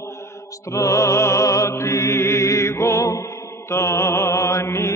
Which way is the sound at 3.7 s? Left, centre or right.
Left.